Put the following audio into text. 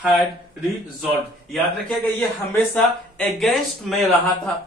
Had resolved. याद रखिएगा ये हमेशा अगेंस्ट में रहा था।